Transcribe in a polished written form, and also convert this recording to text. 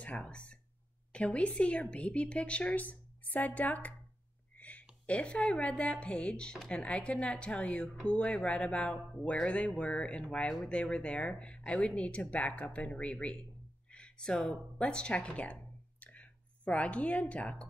House. "Can we see your baby pictures?" said Duck. If I read that page and I could not tell you who I read about, where they were, and why they were there, I would need to back up and reread. So let's check again. Froggy and Duck.